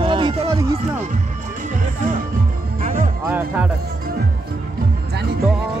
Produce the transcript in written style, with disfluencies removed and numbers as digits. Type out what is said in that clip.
तलदेखि खिच्न। ठाडो।